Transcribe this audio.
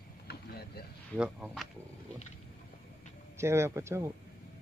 Nggak ada. Ya ampun. Cewek apa cowok?